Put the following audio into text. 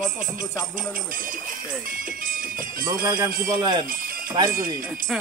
আমার পছন্দ হচ্ছে আব্দুল। নৌকার গান কি বলেন? বাইর করি।